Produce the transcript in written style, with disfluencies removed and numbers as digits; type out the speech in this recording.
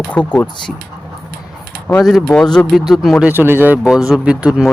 লক্ষ্য করছি। আমরা যদি বজ্র বিদ্যুৎ মোডে চলে যাই, বজ্র বিদ্যুৎ মোড।